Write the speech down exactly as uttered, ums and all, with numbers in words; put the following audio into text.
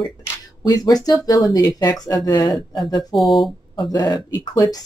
We, we're still feeling the effects of the of the full of the eclipse.